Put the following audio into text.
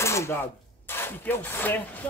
Recomendado e que é o certo.